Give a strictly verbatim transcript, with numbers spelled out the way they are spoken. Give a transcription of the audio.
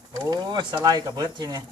โอ้ยสไลด์กับเบิร์ดทีนี่